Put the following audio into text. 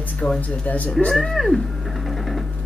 To go into the desert and stuff.